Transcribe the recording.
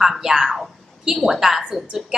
ความยาวที่หัวตา